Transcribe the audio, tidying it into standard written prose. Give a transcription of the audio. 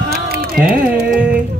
Hey!